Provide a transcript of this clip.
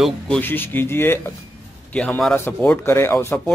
लोग कोशिश कीजिए कि हमारा सपोर्ट करें और सपोर्ट।